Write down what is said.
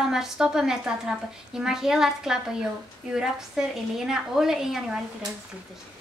Maar stoppen met dat rappen. Je mag heel hard klappen, joh. Uw rapster Elena Ole 1 januari 2020.